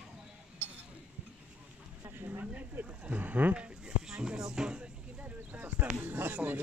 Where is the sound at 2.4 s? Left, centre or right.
Right.